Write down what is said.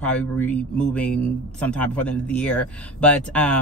Probably be moving sometime before the end of the year. But